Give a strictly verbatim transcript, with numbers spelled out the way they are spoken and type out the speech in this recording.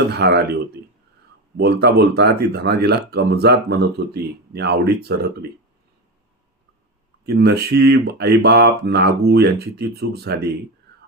धार आली होती. बोलता बोलता ती धनाजीला कमजात म्हणत होती आणि आवडीत चरकली की नशीब, आईबाप, नागू यांची ती चूक झाली.